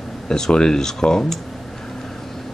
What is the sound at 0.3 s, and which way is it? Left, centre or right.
Speech, left.